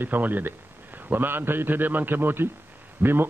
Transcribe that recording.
i faŋolu ye de. Wa ma anta, ite de maŋ ke moo ti, bi